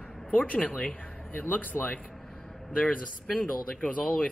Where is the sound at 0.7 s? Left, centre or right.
Left.